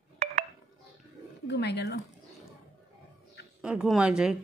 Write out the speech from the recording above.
ঘুমাই গেল। ঘুমায় যায়।